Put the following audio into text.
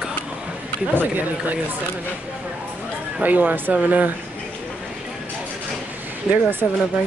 People looking at me crazy. Oh, you want 7 Up? There goes 7 Up right.